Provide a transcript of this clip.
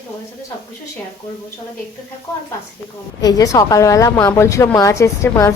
তোমাদের সাথে সবকিছু শেয়ার করবো, চলো দেখতে থাকো আর পাশে থেকো। এই যে সকালবেলা মা বলছিল মাছ এসছে, মাছ।